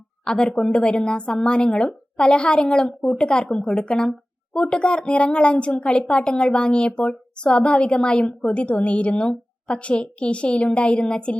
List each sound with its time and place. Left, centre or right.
0.3 s a woman's voice: centre